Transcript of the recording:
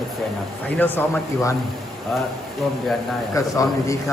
เซนครับ ไฟต์เราซ้อมมากี่วัน ร่วมเดือนได้ครับ ก็ซ้อมอยู่ที่